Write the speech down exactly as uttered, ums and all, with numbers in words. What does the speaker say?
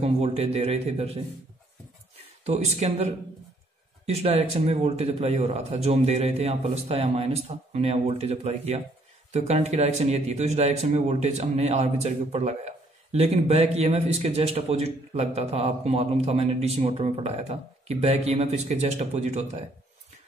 हम वोल्टेज दे रहे थे इधर से, तो इसके अंदर इस डायरेक्शन में वोल्टेज अप्लाई हो रहा था जो हम दे रहे थे, यहाँ प्लस था यहाँ माइनस था, हमने यहाँ वोल्टेज अप्लाई किया तो करंट की डायरेक्शन ये थी, तो इस डायरेक्शन में वोल्टेज हमने आर्मेचर के ऊपर लगाया। लेकिन back E M F इसके जस्ट अपोजिट लगता था, आपको मालूम था, मैंने D C motor में पढ़ाया था कि back E M F इसके जस्ट अपोजिट होता है।